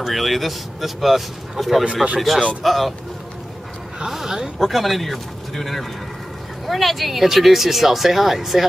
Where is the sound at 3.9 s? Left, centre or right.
Centre.